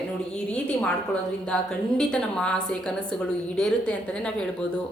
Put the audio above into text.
ನೋಡಿ, ಈ ರೀತಿ ಮಾಡ್ಕೊಳ್ಳೋದ್ರಿಂದ ಖಂಡಿತ ನಮ್ಮ ಆಸೆ ಕನಸುಗಳು ಈಡೇರುತ್ತೆ ಅಂತಲೇ ನಾವು ಹೇಳ್ಬೋದು.